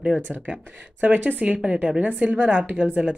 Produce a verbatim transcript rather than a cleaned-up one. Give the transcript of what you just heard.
அப்படியே வச்சுருக்கேன். ஸோ வச்சு சீல் பண்ணிட்டேன் அப்படின்னா சில்வர் ஆர்டிகல்ஸ் எல்லாத்தையும்.